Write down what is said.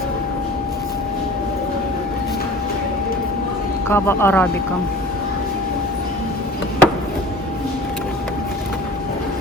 Кава арабіка.